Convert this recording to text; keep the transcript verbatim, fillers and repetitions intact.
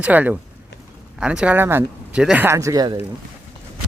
척 하려고. 아는 척 하려면 제대로 아는 척 해야 돼.